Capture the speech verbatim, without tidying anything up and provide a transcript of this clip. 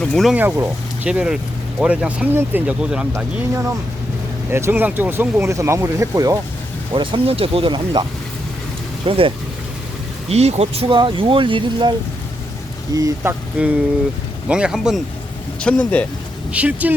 무농약으로 재배를 올해 장 삼 년째 이제 도전합니다. 이 년은 정상적으로 성공을 해서 마무리를 했고요. 올해 삼 년째 도전을 합니다. 그런데 이 고추가 유월 일일 날 이 딱 그 농약 한번 쳤는데 실질.